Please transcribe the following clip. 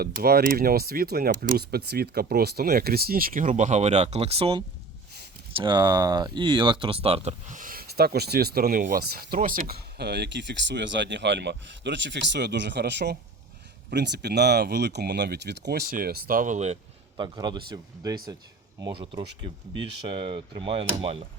Два рівня освітлення, плюс підсвітка просто, ну, як реснички, грубо говоря, клаксон і електростартер. Також з цієї сторони у вас тросик, який фіксує задні гальма. До речі, фіксує дуже хорошо. В принципі, на великому навіть відкосі ставили так градусів 10, може, трошки більше, тримає нормально.